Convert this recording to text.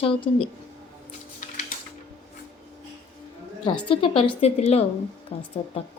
అవుతుంది. ప్రస్తుత పరిస్థితుల్లో కాస్త తక్కువ.